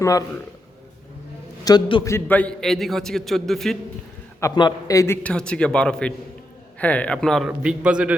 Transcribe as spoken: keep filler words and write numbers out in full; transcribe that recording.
আপনার চোদ্দো feet by এই দিক হচ্ছে গিয়ে চোদ্দো ফিট, আপনার এই দিকটা হচ্ছে গিয়ে বারো ফিট। হ্যাঁ, আপনার বিগ বাজেটের।